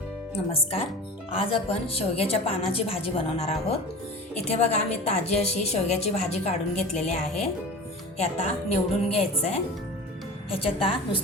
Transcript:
नमस्कार, आज आपण शेवग्याच्या पानाची भाजी बनवणार आहोत. इथे बघा, मी ताजी अशी शेवग्याची भाजी काढून घेतलेली आहे. हे आता निवडून घ्यायचं आहे. ह्याच्यात.